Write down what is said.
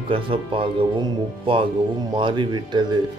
கசப்பாகவும் உப்பாகவும் மாறிவிட்டது.